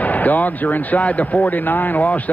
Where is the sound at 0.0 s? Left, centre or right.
Left.